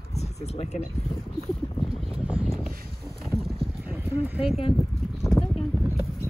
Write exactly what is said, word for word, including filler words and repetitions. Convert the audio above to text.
She's just licking it. All right, come on, play again. Play again.